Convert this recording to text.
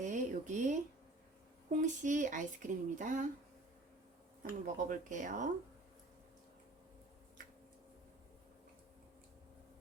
네, 여기 홍시 아이스크림입니다. 한번 먹어볼게요.